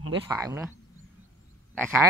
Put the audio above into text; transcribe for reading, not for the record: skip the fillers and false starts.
Không biết phải không nữa. Đại khái.